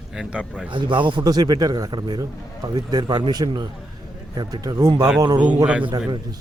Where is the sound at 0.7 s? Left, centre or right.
Right.